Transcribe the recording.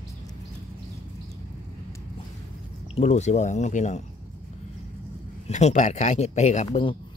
บ่รู้สิเว้าหยังพี่น้อง นั่งปาดขาเห็ดไปครับ เบิ่ง